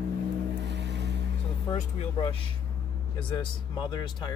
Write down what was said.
So the first wheel brush is this Mother's Tire.